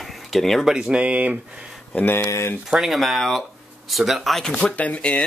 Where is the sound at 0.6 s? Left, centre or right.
Centre.